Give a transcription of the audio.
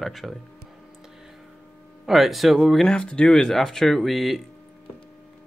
Actually. Alright, so what we're gonna have to do is after we